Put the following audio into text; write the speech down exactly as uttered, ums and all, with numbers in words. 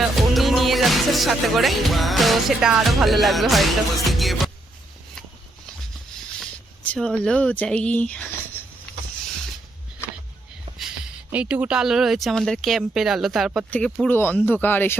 উনি নিয়ে যাচ্ছেন সাথে করে, তো সেটা আরো ভালো লাগবে হয়তো। চলো যাই। এইটুকুটা আলো রয়েছে আমাদের ক্যাম্পের আলো, তারপর থেকে পুরো অন্ধকার। এসব।